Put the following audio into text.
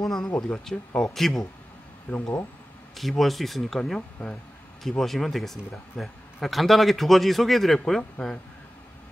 후원하는 거 어디 갔지? 기부 이런 거 기부할 수 있으니까요. 네, 기부하시면 되겠습니다. 네. 간단하게 두 가지 소개해 드렸고요. 네.